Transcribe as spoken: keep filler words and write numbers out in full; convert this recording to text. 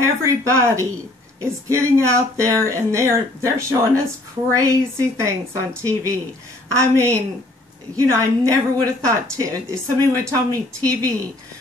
Everybody is getting out there and they're they're showing us crazy things on T V. I mean, you know, I never would have thought t- if somebody would have told me T V